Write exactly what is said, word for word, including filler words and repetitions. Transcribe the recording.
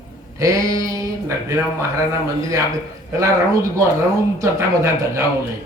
હે નરભીરામ મહારાજના મંદિરે આપણે પેલા રણુજ રણુજ ઉતરતા બધા ધજાઓ લઈ.